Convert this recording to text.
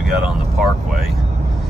We got on the Parkway.